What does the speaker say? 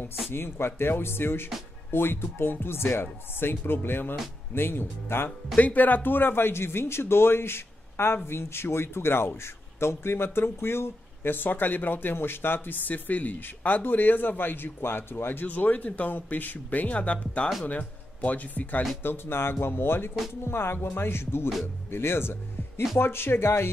5 até os seus 8.0, sem problema nenhum, tá? Temperatura vai de 22 a 28 graus. Então, clima tranquilo, é só calibrar o termostato e ser feliz. A dureza vai de 4 a 18, então é um peixe bem adaptável, né? Pode ficar ali tanto na água mole quanto numa água mais dura, beleza? E pode chegar aí